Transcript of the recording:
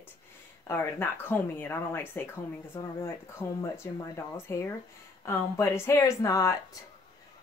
Or not combing it. I don't like to say combing because I don't really like to comb much in my doll's hair. But his hair is not